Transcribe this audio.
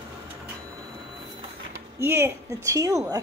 Yeah, the teal.